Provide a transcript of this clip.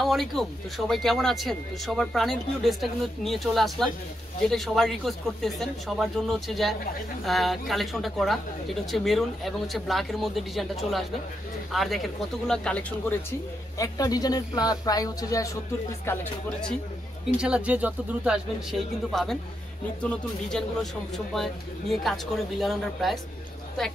আসসালামু আলাইকুম। তো সবাই কেমন আছেন? তো সবার প্রাণের প্রিয় ড্রেসটা কিন্তু নিয়ে চলে আসলাম, যেটা সবাই রিকোয়েস্ট করতেছেন, সবার জন্য হচ্ছে যে কালেকশনটা করা, যেটা হচ্ছে মেরুন এবং হচ্ছে ব্ল্যাকের মধ্যে ডিজাইনটা চলে আসবে। আর দেখেন কতগুলো কালেকশন করেছি, একটা ডিজাইনের প্রায় হচ্ছে যে 70 পিস কালেকশন করেছি। ইনশাল্লাহ যে যত দ্রুত আসবেন সেই কিন্তু পাবেন। নিত্য নতুন ডিজাইনগুলো সবসময় নিয়ে কাজ করে বিলাল এন্টারপ্রাইজ। তো।